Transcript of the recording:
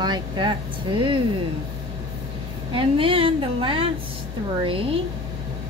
Like that too. And then the last three.